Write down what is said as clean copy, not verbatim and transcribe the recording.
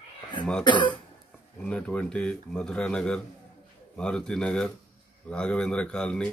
మాకు ఉన్నటువంటి మధురానగర్, మారుతీనగర్, రాఘవేంద్ర కాలనీ.